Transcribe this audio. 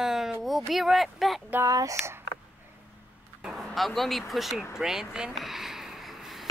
We'll be right back, guys. I'm gonna be pushing Brandon.